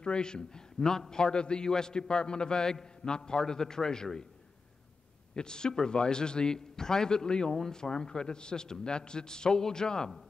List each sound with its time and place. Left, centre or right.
0.0 s a man's voice: left
5.3 s a man's voice: centre